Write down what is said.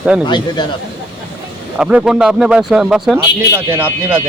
তাই নাকি? পাইছে দেন আপনি। আপনি কোনটা আপনি বাসেন? আপনি বাঁচেন, আপনি বাঁচেন।